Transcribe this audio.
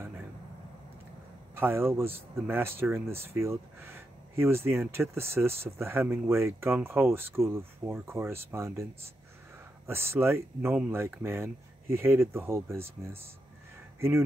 On him. Pyle was the master in this field. He was the antithesis of the Hemingway gung-ho school of war correspondents. A slight, gnome-like man, he hated the whole business. He knew